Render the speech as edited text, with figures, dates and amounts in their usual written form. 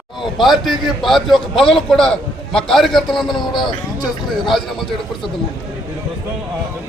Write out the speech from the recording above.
పార్టీకి, పార్టీ యొక్క పదవులకు కూడా మా కార్యకర్తలందరూ కూడా ఇచ్చేసుకుని రాజీనామా చేయడం కూడా సిద్ధంగా ఉన్నాం. ప్రస్తుతం.